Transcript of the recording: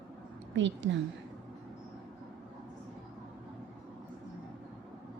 Wait lang.